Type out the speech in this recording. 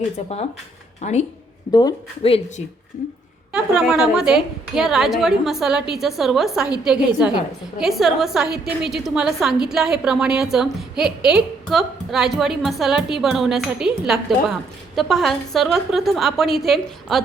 घ्यायचं पहा आणि 2 वेलची. या प्रमाणामध्ये या राजवाडी मसाला टीचं सर्व साहित्य घ्यायचं आहे. हे सर्व साहित्य मी जे तुम्हाला सांगितलं आहे प्रमाण याचं, हे 1 कप राजवाडी मसाला टी बनवण्यासाठी लागतं पहा. तर पहा, सर्वात प्रथम आपण इथे